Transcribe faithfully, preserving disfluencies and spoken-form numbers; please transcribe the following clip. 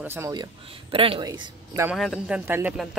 Se movió. Pero anyways, vamos a intentar de plantar.